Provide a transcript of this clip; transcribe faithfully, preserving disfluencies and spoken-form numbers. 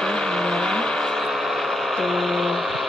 हमारा। तो।